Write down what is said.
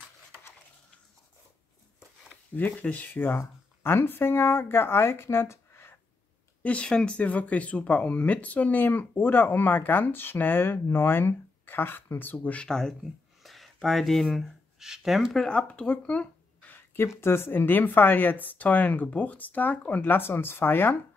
Wirklich für Anfänger geeignet. Ich finde sie wirklich super, um mitzunehmen oder um mal ganz schnell 9 Karten zu gestalten. Bei den Stempelabdrücken gibt es in dem Fall jetzt tollen Geburtstag und Lass uns feiern.